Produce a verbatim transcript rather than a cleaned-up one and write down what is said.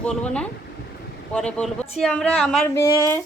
বলবো না, পরে বলবো। আমরা আমার মেয়ে।